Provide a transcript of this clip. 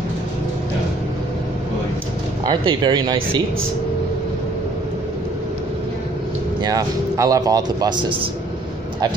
Aren't they very nice seats? Yeah, I love all the buses. I've